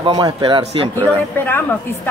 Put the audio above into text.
Vamos a esperar siempre. Aquí los esperamos, aquí está.